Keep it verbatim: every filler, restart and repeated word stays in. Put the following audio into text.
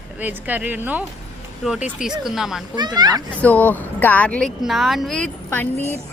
Veg కర్రీను rotis తీసుకుందాం అనుకుంటున్నాం. So garlic naan with paneer.